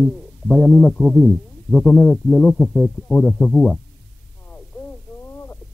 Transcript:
בימים הקרובים, זאת אומרת ללא ספק עוד השבוע.